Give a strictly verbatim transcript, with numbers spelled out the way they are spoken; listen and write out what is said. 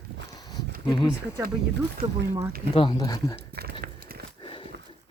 Якусь хоча б їду з собою мати. Да, да, да.